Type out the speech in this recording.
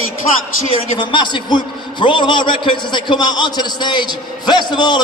Clap, cheer and give a massive whoop for all of our Redcoats as they come out onto the stage. First of all,